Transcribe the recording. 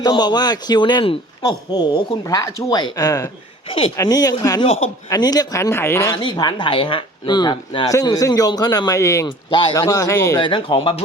ต้องบอกว่าคิวแน่น โอ้โห คุณพระช่วย อันนี้ยังผัน โยม อันนี้เรียกผันไถนะ นี่ผานไถฮะนะครับนะ ซึ่งโยมเขานำมาเอง ใช่ แล้วก็ให้ อันนี้ของโยมเลยทั้งของพระ